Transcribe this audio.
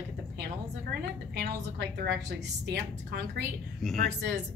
Look at the panels that are in it. The panels look like they're actually stamped concrete versus